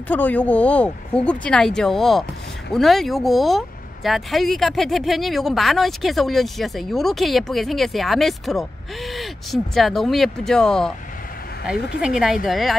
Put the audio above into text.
아메스트로 요거 고급진 아이죠. 오늘 요거 자, 다육이 카페 대표님 요거 10,000원씩 해서 올려주셨어요. 요렇게 예쁘게 생겼어요. 아메스트로. 진짜 너무 예쁘죠. 자, 요렇게 생긴 아이들.